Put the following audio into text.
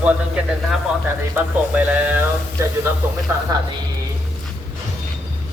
วน171นะครับออกจากสถานีบ้านโป่งไปแล้ว จะหยุดรับส่งไม่สถานี